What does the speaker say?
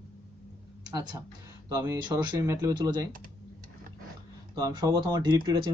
আচ্ছা, তো আমি সরাসরি ম্যাটল্যাবে চলে যাই। তো আমি সর্বপ্রথম আমার ডিরেক্টরিটা চেঞ্জ।